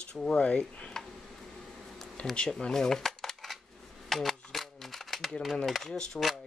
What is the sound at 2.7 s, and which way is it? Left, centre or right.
Dishes, centre.